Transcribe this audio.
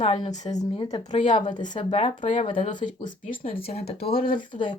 Все зміните, проявите себе, проявите досить успішно і досягнете того результату, до